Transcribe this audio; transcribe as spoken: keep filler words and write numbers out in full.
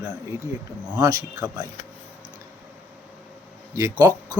এটি একটা মহাশিক্ষা পাই যে কখনো।